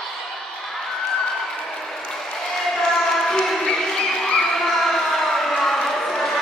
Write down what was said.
Eba, que lindo, Laura! Você é